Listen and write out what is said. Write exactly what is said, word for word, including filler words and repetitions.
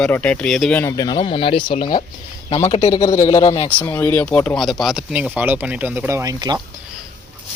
Rotator எது வேணும் அப்படின்னாலும் முன்னாடியே சொல்லுங்கள். நம்மக்கிட்ட இருக்கிறது ரெகுலராக மேக்ஸிமம் வீடியோ போட்டுருவோம். அதை பார்த்துட்டு நீங்கள் ஃபாலோ பண்ணிவிட்டு வந்து கூட வாங்கிக்கலாம்.